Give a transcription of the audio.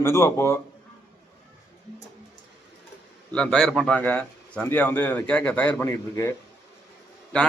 மெதுவா போ. எல்லாம் தயார் பண்ணுறாங்க. சந்தியா வந்து அந்த கேக்கை தயார் பண்ணிக்கிட்டு இருக்கு.